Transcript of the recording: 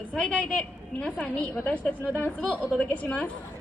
最大で皆さんに私たちのダンスをお届けします。